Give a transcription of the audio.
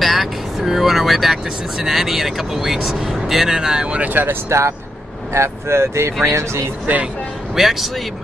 Back through on our way back to Cincinnati in a couple weeks, Dana and I want to try to stop at the Dave Ramsey thing. We actually,